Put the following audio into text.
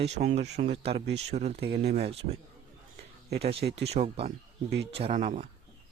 সঙ্গে সঙ্গে তার বিষ শরীর থেকে নেমে আসবে। এটা সেই ত্রিশক বান, বিষ ঝাড়া নামা।